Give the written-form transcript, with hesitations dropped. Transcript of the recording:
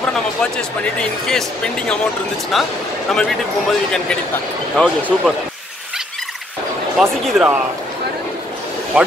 அப்புறம் நம்ம பர்ச்சேஸ் பண்ணிட்டு in case bending amount இருந்துச்சுன்னா நம்ம வீட்டுக்கு போகும்போது we can get it back. Okay, super. பசிக்குதுடா.